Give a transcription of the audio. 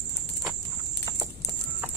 (no speech)